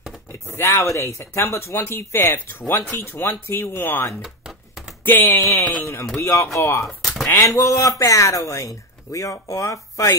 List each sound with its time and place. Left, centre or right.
0.3 s speech: left
4.2 s a sound: centre
5.0 s speech: left
5.4 s speech: left
6.9 s a sound: centre
7.4 s speech: left